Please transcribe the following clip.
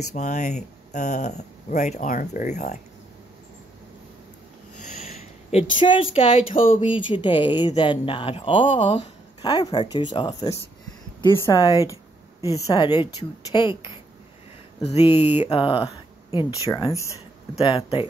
My right arm very high. Insurance guy told me today that not all chiropractor's office decided to take the insurance that they